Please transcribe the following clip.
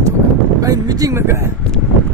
भाई मीटिंग में गए।